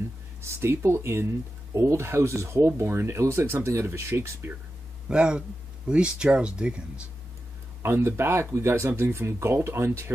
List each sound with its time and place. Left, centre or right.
0.4 s speech: right
5.0 s speech: centre
7.8 s speech: right